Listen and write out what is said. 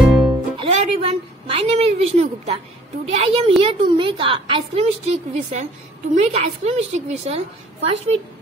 Hello everyone, my name is Vishnu Gupta. Today I am here to make a ice cream stick whistle. To make ice cream stick whistle, first we